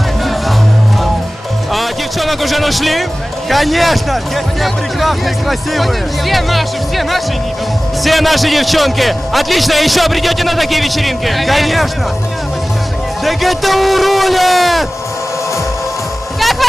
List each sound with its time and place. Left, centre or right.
1.7 s speech: centre
13.2 s speech: centre
16.3 s music: centre